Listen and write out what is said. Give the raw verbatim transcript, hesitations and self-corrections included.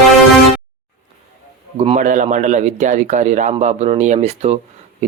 గుమ్మడిదల మండల విద్యాధికారి రాంబాబును నియమిస్తూ.